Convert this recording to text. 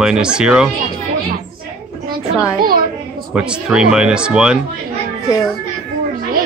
Minus 0? 5. What's 3 minus 1? 2.